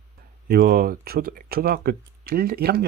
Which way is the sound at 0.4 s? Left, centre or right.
Right.